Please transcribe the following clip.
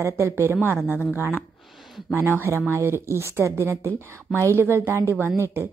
തരത്തിൽ പെരുമാറുന്നതും കാണാം. മനോഹരമായൊരു ഈസ്റ്റർ ദിനത്തിൽ മൈലുകൾ താണ്ടി വന്നിട്ട്.